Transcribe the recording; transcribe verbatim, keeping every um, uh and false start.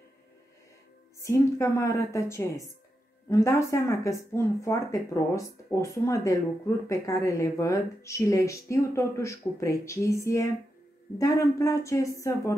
Simt că mă rătăcesc. Îmi dau seama că spun foarte prost o sumă de lucruri pe care le văd și le știu totuși cu precizie, dar îmi place să vorbesc.